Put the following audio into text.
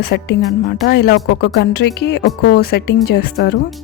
Setting అనమాట. ఇలా ఒక్కొక్క కంట్రీకి ఒక్కో సెట్టింగ్ చేస్తారు.